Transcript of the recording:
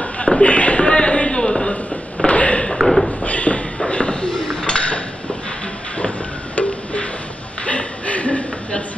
Ouais, oui, je. Merci.